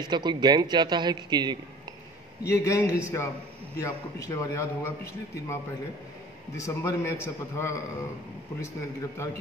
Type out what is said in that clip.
इसका कोई गैंग चाहता है कि ये गैंग है इसका भी आपको पिछले बार याद होगा, पिछले 3 माह पहले दिसंबर में एक सरपतहा पुलिस ने गिरफ्तार किया।